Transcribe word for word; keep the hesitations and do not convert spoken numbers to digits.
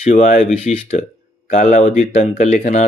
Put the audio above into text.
शिवाय विशिष्ट कालावधी टंकलेखनात.